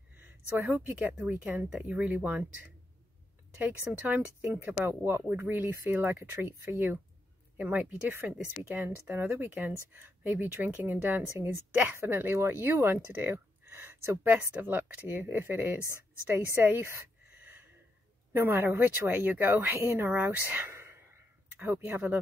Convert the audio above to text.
So I hope you get the weekend that you really want. Take some time to think about what would really feel like a treat for you. It might be different this weekend than other weekends. Maybe drinking and dancing is definitely what you want to do. So best of luck to you if it is. Stay safe, no matter which way you go, in or out. I hope you have a lovely